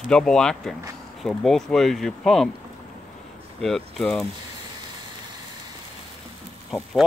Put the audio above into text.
Double acting. So both ways you pump, it pumps water.